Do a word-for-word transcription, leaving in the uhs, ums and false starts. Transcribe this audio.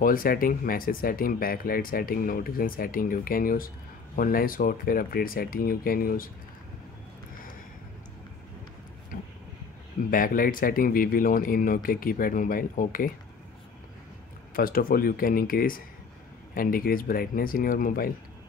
Call setting, message setting, backlight setting, notification setting you can use. Online software update setting you can use. Backlight setting we will on in Nokia keypad mobile. Okay, first of all you can increase and decrease brightness in your mobile.